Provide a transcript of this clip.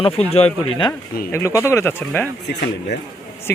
ফুল জয়পুরি না? এগুলো কত করে চাচ্ছেন ভাই? 600 ভাই।